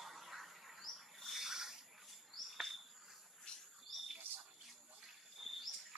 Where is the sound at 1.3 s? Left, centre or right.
Centre.